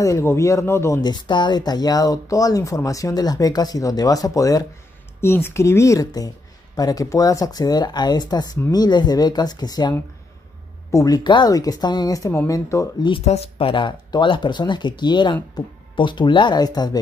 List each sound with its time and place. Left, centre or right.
0.0 s speech: left
1.0 s speech: left
5.2 s speech: left
10.9 s speech: left
11.1 s speech: left
11.5 s speech: left
13.7 s speech: left
15.5 s speech: left